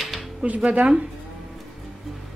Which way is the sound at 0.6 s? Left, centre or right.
Right.